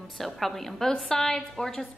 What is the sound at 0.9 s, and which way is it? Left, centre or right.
Speech, left.